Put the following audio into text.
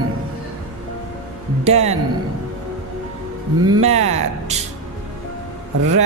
Den, mat.